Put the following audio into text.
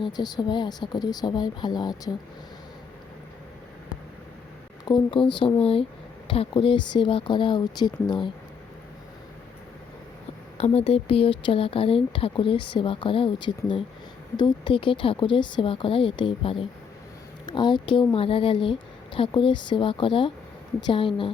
আছো সবাই? আশা করি সবাই ভালো আছো। কোন কোন সময় ঠাকুরের সেবা করা উচিত নয়? আমাদের পিরিয়ড চলাকালীন ঠাকুরের সেবা করা উচিত নয়। দূর থেকে ঠাকুরের সেবা করা যেতেই পারে। আর কেউ মারা গেলে ঠাকুরের সেবা করা যায় না।